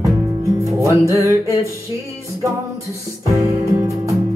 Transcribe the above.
Wonder if she's gone to stay.